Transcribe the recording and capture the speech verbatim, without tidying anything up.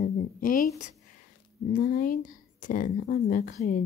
seven, eight, nine, ten. Hemmhekk.